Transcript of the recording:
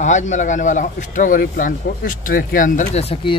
आज मैं लगाने वाला हूँ स्ट्रॉबेरी प्लांट को इस ट्रे के अंदर, जैसा कि ये।